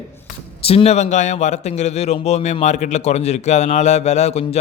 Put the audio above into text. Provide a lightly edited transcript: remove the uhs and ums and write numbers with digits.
சின்ன வெங்காயம் வரத்துங்கிறது ரொம்பவுமே மார்க்கெட்டில் குறைஞ்சிருக்கு. அதனால் விலை கொஞ்சம்.